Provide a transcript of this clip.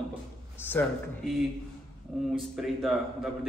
Certo. E um spray da WD.